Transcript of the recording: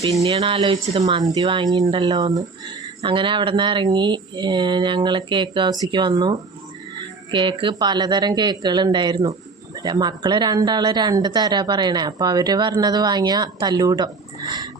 പിന്നെയാണ് ആലോചിച്ചത് മന്തി വാങ്ങിയിട്ടുണ്ടല്ലോ എന്ന്. അങ്ങനെ അവിടെ നിന്ന് ഇറങ്ങി ഞങ്ങൾ കേക്ക് ഹൗസിക്ക് വന്നു. കേക്ക് പലതരം കേക്കുകളുണ്ടായിരുന്നു. മക്കൾ രണ്ടാൾ രണ്ട് തരാ പറയണേ. അപ്പോൾ അവർ പറഞ്ഞത് വാങ്ങിയാൽ തല്ലൂടും.